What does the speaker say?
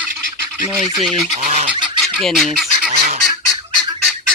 noisy guineas.